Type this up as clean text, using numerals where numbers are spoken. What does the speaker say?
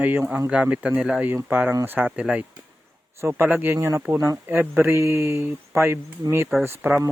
Yung ang gamit na nila ay yung parang satellite. So palagyan nyo na po ng every 5 meters from